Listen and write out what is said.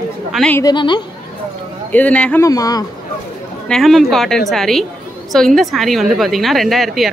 ஆனால் இது என்னென்ன, இது நெகமமா? Negamam cotton saree. So இந்த saree வந்து பார்த்தீங்கன்னா 2200.